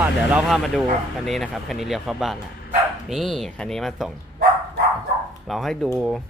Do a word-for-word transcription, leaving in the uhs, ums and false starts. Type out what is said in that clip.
เดี๋ยวเราพามาดูคันนี้นะครับคันนี้เลี้ยวเข้าบ้านละ นี่คันนี้มาส่ง เราให้ดู